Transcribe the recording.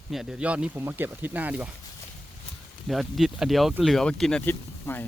เนี่ยเดี๋ยวยอดนี้ผมมาเก็บอาทิตย์หน้าดีกว่า เดี๋ยวเหลือไว้กินอาทิตย์ใหม่